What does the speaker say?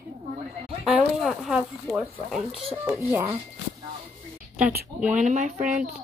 I only have 4 friends, so yeah. That's one of my friends.